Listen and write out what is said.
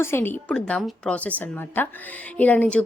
చూసేయండి. ఇప్పుడు దమ్ ప్రాసెస్ అనమాట. ఇలా నేను.